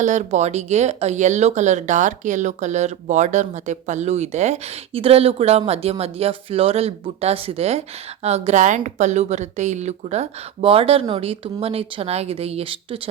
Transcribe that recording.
Colour ಬಾಡಿಗೆ yellow colour, dark yellow colour border ಮತ್ತು ಪಲ್ಲು ಇದೆ. ಇದರಲ್ಲೂ ಕೂಡ ಮಧ್ಯ ಮಧ್ಯ ಫ್ಲೋರಲ್ ಬುಟಾಸ್ ಇದೆ. ಗ್ರ್ಯಾಂಡ್ ಪಲ್ಲು ಬರುತ್ತೆ. ಇಲ್ಲೂ ಕೂಡ ಬಾರ್ಡರ್ ನೋಡಿ, ತುಂಬಾನೇ ಚೆನ್ನಾಗಿದೆ. ಎಷ್ಟು.